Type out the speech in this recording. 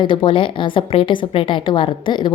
ഇതുപോലെ separate separate ആയിട്ട് വറുത്ത്.